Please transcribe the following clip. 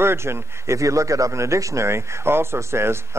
Virgin, if you look it up in the dictionary, also says